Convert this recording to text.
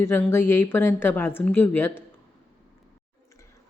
रंग येईपर्यंत भाजून घेऊयात.